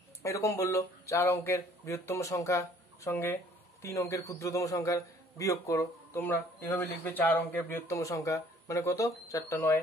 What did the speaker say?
এরকম বললো 4 অঙ্কের বৃহত্তম সংখ্যা সঙ্গে 3 অঙ্কের ক্ষুদ্রতম সংখ্যার বিয়োগ করো, তোমরা এভাবে লিখবে 4 অঙ্কের বৃহত্তম সংখ্যা মানে কত, 4টা 9।